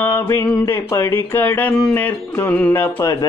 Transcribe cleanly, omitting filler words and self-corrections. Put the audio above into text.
വിണ്ടെ പടികടന്നെത്തുന്ന പദ.